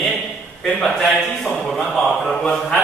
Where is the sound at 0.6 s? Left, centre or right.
Centre.